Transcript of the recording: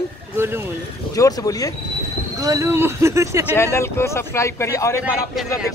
गोलू मोलू। जोर से बोलिए। गोलू मोलू चैनल को सब्सक्राइब करिए। और एक बार आप लोग।